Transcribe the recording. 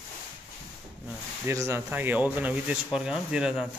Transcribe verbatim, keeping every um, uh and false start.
Mana derazani tagiga oldin ham video chiqarganmiz, derazani.